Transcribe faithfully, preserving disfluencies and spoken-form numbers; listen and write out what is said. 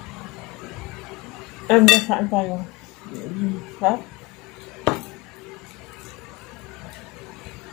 And saan tayo? Mm, sarap.